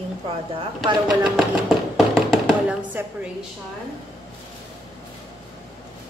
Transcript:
Product para walang separation.